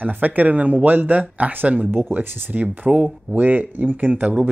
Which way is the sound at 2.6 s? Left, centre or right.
Right.